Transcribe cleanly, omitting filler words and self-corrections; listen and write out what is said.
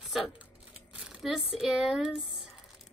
So this is